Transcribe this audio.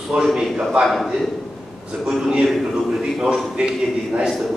Сложим и капаните, за които ние ви предупредихме още 2011.